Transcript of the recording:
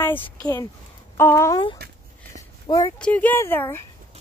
Guys can all work together.